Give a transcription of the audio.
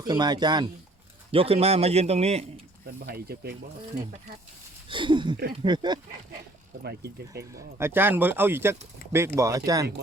ขึ้นมาอาจารย์ ยกขึ้นมามายืนตรงนี้ เพิ่นบ่ให้อีกจักเปกบ่ เออเลขประทัด เพิ่นบ่ให้กินจักเปกบ่ อาจารย์บ่เอาอีกจักเบรกบ่อาจารย์